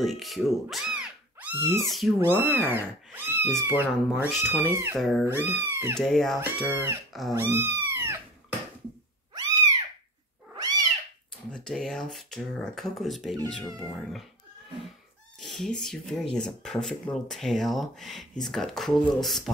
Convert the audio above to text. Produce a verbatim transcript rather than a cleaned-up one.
Really cute. Yes, you are. He was born on March twenty-third, the day after, um, the day after uh, Coco's babies were born. Yes, you're very, he has a perfect little tail. He's got cool little spots.